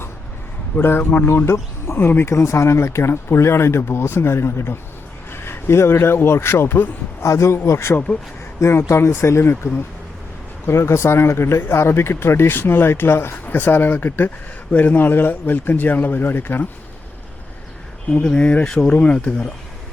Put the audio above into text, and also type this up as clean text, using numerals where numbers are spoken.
ഇവിടെ മണ്ണുകൊണ്ട് നിർമ്മിക്കുന്ന സാധനങ്ങളൊക്കെയാണ്. പുള്ളിയാണ് അതിന്റെ ബോസും കാര്യങ്ങളൊക്കെ കേട്ടോ. ഇത് അവരുടെ വർക്ക്ഷോപ്പ്. അത് വർക്ക്ഷോപ്പ്. ഇതിനകത്താണ് സെല്ലിന് വെക്കുന്നത്. കുറേ സാധനങ്ങളൊക്കെ ഉണ്ട്. അറബിക്ക് ട്രഡീഷണൽ ആയിട്ടുള്ള കസാലകളൊക്കെ ഇട്ട് വരുന്ന ആളുകളെ welcome ചെയ്യാനുള്ള പരിപാടിയൊക്കെയാണ്. നമുക്ക് നേരെ ഷോറൂമിനകത്ത് കയറാം.